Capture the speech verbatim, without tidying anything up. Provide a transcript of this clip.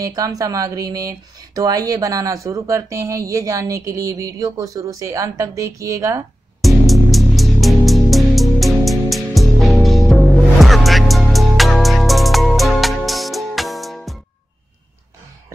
कम सामग्री में। तो आइए बनाना शुरू करते हैं। ये जानने के लिए वीडियो को शुरू से अंत तक देखिएगा।